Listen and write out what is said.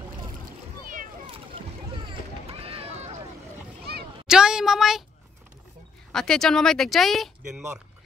جایی مامای؟ آته جان، مامای دک جایی؟ دنمارک.